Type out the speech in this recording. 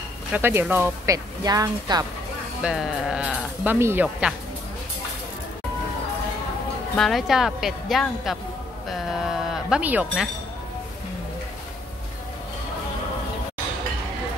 แล้วก็เดี๋ยวรอเป็ดย่างกับ บะหมี่หยกจ้ะ มาแล้วจ้าเป็ดย่างกับ บะหมี่หยกนะ